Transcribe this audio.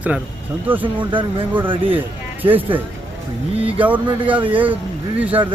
సంతోషంగా ఉండడానికి మేము కూడా రెడీ చేస్తే ఈ గవర్నమెంట్ కాదు, ఏ బ్రిటిష్.